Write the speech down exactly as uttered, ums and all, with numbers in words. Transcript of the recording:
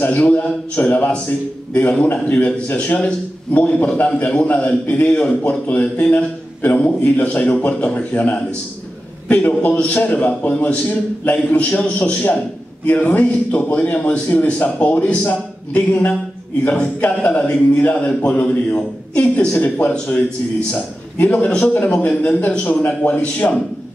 Ayuda sobre la base de algunas privatizaciones, muy importante, alguna del Pireo, el puerto de Atenas, pero muy, y los aeropuertos regionales. Pero conserva, podemos decir, la inclusión social y el resto, podríamos decir, de esa pobreza digna y rescata la dignidad del pueblo griego. Este es el esfuerzo de Syriza. Y es lo que nosotros tenemos que entender sobre una coalición.